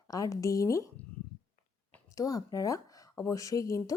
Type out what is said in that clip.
আর দিইনি। তো আপনারা অবশ্যই কিন্তু।